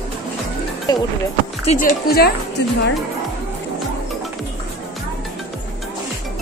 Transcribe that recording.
উঠবে। তুই পূজা, তুই ধর।